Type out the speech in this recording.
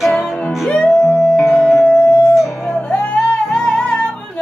Than you will ever.